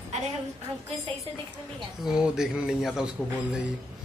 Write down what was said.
अरे हमको सही से देखने नहीं आता। वो देखने नहीं आता उसको बोल रही।